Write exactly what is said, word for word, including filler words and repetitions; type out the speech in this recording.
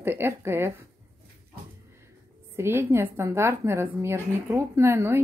эр ка эф. Средняя, стандартный размер, не крупная, но и